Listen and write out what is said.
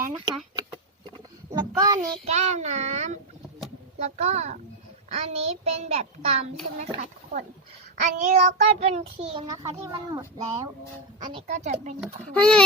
นะคะ แล้วก็อันนี้แก้วน้ำ แล้วก็ อันนี้เป็นแบบตำใช่ไหมคะทุกคน อันนี้เราก็เป็นครีมนะคะที่มันหมดแล้ว อันนี้ก็จะเป็นครีม